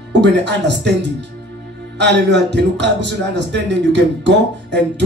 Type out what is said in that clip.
Ube ne-understanding. Hallelujah. Then uqala usune understanding, you can go and do.